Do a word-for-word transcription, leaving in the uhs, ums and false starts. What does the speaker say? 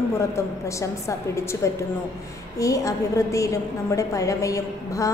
പുറത്തും പ്രശംസ പിടിച്ചുപറ്റുന്നു. ഈ അഭിവൃദ്ധിയിലും നമ്മുടെ പഴമയും.